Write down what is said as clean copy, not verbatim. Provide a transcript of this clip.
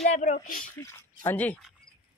हाँ जी।